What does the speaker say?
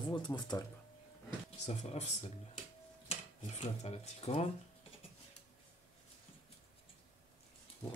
فولت مضطربة. سوف أفصل ال flotte على التيكون.